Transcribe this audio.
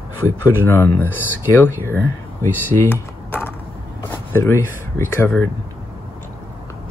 If we put it on the scale here, we see that we've recovered